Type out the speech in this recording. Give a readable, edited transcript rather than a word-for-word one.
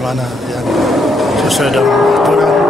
Mana yang sesuai dengan aturan.